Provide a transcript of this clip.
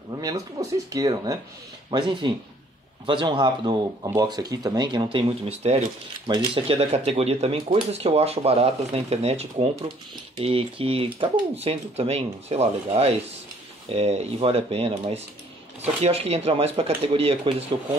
Menos que vocês queiram, né? Mas enfim, vou fazer um rápido unboxing aqui também, que não tem muito mistério, mas esse aqui é da categoria também, coisas que eu acho baratas na internet, compro e que acabam sendo também, sei lá, legais, e vale a pena, mas isso aqui eu acho que entra mais pra categoria coisas que eu compro.